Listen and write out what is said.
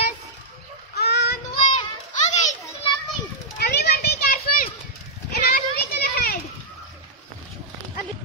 On the way. Okay, it's nothing. Everyone be careful. An obstacle ahead.